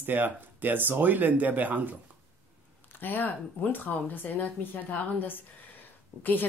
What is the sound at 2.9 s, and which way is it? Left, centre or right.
A woman's voice, left.